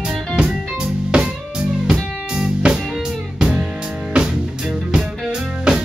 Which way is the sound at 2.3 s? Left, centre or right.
Centre.